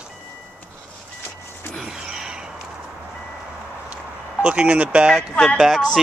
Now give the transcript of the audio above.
Looking in the back, the back seat.